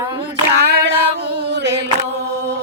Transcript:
જાળવું રે લો.